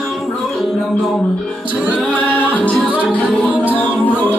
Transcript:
Road, I'm gonna take my till I can't.